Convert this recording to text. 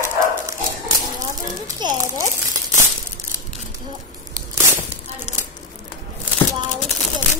We are going to tear it. Wow, it's getting